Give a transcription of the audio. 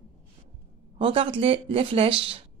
Regarde les flèches.